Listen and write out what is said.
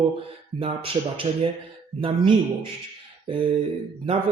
Na przebaczenie, na miłość. Nawet.